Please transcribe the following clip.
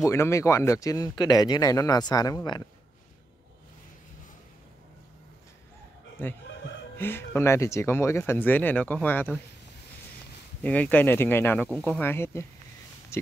Bụi nó mới gọn được chứ cứ để như này nó lòa xòa lắm các bạn. Đây. Hôm nay thì chỉ có mỗi cái phần dưới này nó có hoa thôi. Nhưng cái cây này thì ngày nào nó cũng có hoa hết nhé. Chỉ